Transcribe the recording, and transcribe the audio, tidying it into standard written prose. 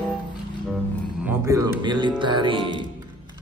Mobil military.